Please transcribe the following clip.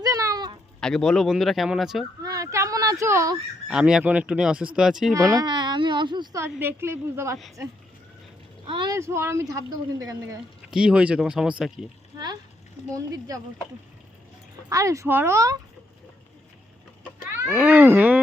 না আমার। আগে বলো বন্ধুরা কেমন আছো? হ্যাঁ, কেমন আছো? আমি এখন একটু নিয়ে অসুস্থ আছি, বলো। হ্যাঁ, আমি অসুস্থ আছি, দেখলেই বুঝতে পারছে। আরে সর, আমি ঝাঁপ দেবো কিন্তু এখান থেকে। কি হয়েছে তোমার, সমস্যা কি? হ্যাঁ, মন্দির যাবো একটু। আরে সরো। হুম।